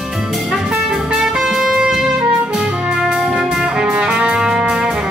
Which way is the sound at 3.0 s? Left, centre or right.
Centre.